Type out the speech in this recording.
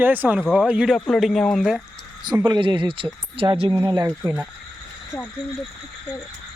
చేసాం అనుకో, video uploading ఏముంది, సింపుల్గా చేసేయచ్చు, ఛార్జింగ్ ఉన్నా లేకపోయినా. ఛార్జింగ్ పెట్టుకోవాలి.